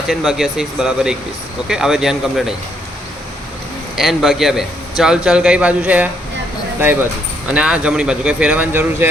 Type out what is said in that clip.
5n ભાગ્યા 6 બરાબર 21. Okay, હવે ધ્યાન કમ્પ્લીટ અહીં. એન ભાગ્યા 2. ચલ ચલ કઈ બાજુ છે? ડાબી બાજુ. અને આ જમણી બાજુ. કંઈ ફેરવવાની જરૂર છે?